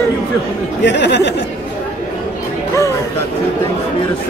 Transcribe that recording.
Yeah. I've got two things for you to